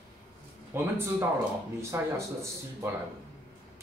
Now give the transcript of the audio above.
我们知道了哦，弥赛亚是希伯来文。